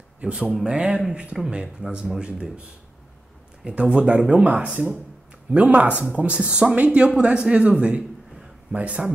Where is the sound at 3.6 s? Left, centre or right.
Right.